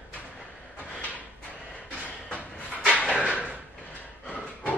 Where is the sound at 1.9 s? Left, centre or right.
Left.